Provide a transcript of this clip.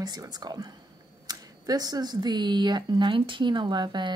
Me see what it's called. This is the 1911.